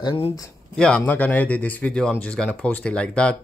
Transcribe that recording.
And yeah, I'm not gonna edit this video, I'm just gonna post it like that.